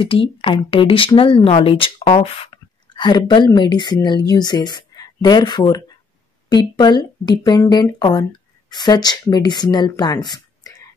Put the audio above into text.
And traditional knowledge of herbal medicinal uses. Therefore, people depended on such medicinal plants.